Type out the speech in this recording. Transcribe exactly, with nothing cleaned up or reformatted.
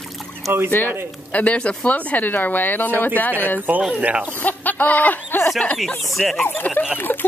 There, Oh, he's got it. Uh, there's a float headed our way. I don't know what that is. Cold now. Oh. Sophie's sick.